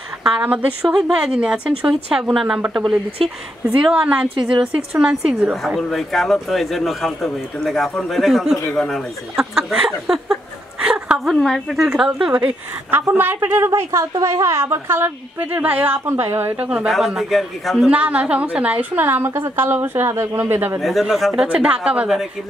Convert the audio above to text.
আর আমাদের শহীদ ভাইয়া যিনি আছেন, শহীদ সাহেব, ওনার নাম্বারটা বলে দিচ্ছি 01930629605। হাবুল ভাই কালো তো, এই জন্য খালতো ভাই, এটা লাগে আপন ভাইরে খালতো ভাই বানালাইছে। আপন মায়ের পেটের খালতো ভাই, আপন মায়ের পেটেরও ভাই খালতো ভাই হয়, আবার খালার পেটের ভাইও আপন ভাই হয়, এটা কোনো ব্যাপার না। না না সমস্যা নাই। শুনেন, আমার কাছে কালো বসে হাতের কোনো ভেদাভেদ নাই। এটা হচ্ছে ঢাকা বাজার।